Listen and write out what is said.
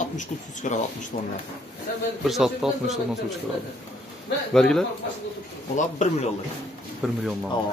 60 kub suv chiqaradi, 60 tonna. Bir soatda 60 tonna suv chiqaradi. Vergilar? Ular 1 millionlik. 1 milliondan.